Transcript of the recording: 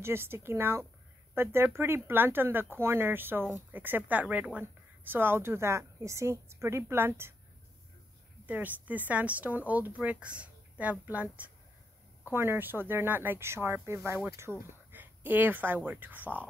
Just sticking out, but they're pretty blunt on the corner, so except that red one. So I'll do that. You see, it's pretty blunt. There's the sandstone old bricks. They have blunt corners, so they're not like sharp if I were to fall.